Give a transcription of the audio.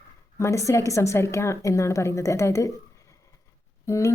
മനസ്സിലാക്കി സംസാരിക്കുക എന്നാണ് പറയുന്നത്. അതായത്.